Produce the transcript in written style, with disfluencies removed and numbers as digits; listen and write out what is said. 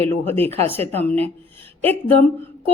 દેખાશે તમને એકદમ.